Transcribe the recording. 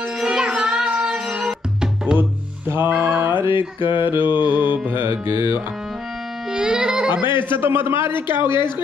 उद्धार करो भगवान। अबे इससे तो मत मार, ये क्या हो गया इसको?